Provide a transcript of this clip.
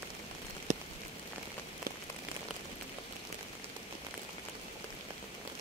(no speech)